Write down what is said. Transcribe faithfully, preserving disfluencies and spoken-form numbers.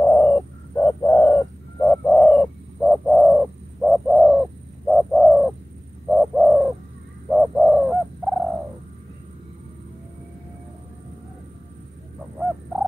(no speech)